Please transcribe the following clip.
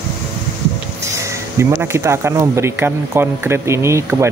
Dimana kita akan memberikan konkret ini kepada